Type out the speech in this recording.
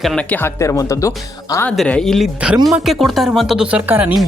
ಹಾಕ್ತಾ ಇರುವಂಥದ್ದು. ಆದರೆ ಇಲ್ಲಿ ಧರ್ಮಕ್ಕೆ ಕೊಡ್ತಾ ಇರುವಂಥದ್ದು ಸರ್ಕಾರ. ನೀವು.